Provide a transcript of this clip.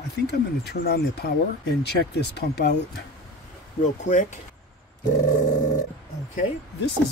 I think I'm going to turn on the power and check this pump out real quick. Okay, this is